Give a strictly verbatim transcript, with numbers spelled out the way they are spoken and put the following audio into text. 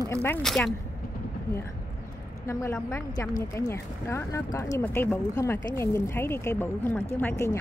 Em bán một trăm. Dạ. năm gallon bán một trăm nha cả nhà. Đó, nó có nhưng mà cây bự không mà cả nhà nhìn thấy đi, cây bự không mà chứ không phải cây nhỏ.